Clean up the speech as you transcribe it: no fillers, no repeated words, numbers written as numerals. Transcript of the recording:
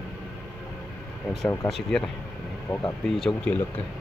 Em xem các chi tiết này, có cả ti chống thủy lực này.